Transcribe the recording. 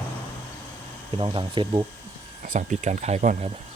พี่น้องทาง Facebook สั่งปิดการขายก่อนครับ